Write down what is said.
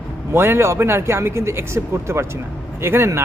মঈন আলী ওপেনারকে আমি কিন্তু অ্যাকসেপ্ট করতে পারছি না। এখানে।